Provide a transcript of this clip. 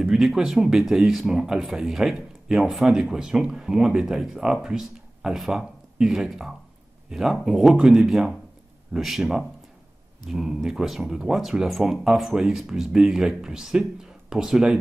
Début d'équation, bêta x moins alpha y, et en fin d'équation, moins bêta xa plus alpha ya. Et là, on reconnaît bien le schéma d'une équation de droite sous la forme a fois x plus by plus c. Pour cela,